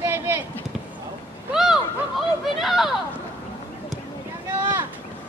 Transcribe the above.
David. Go! Come open up! Noah.